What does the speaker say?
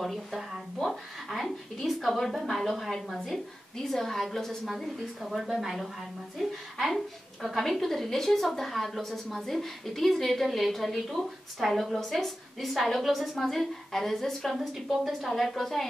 Body of the hyoid bone, and it is covered by mylohyoid muscle. These are hyoglossus muscle, it is covered by mylohyoid muscle. And coming to the relations of the hyoglossus muscle, it is related laterally to styloglossus. This styloglossus muscle arises from the tip of the styloid process.